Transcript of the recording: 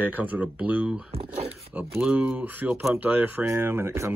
It comes with a blue fuel pump diaphragm, and it comes